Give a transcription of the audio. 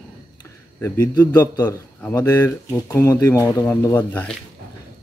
বিদ্যুৎ দপ্তর, আমাদের মুখ্যমন্ত্রী মমতা বন্দ্যোপাধ্যায়।